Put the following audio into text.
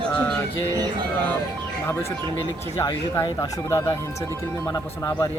जे महाबळेश्वर प्रीमियर लीगचे जे आयोजक आहेत अशोकदादा, यांचं देखील मी मनापासून आभारी.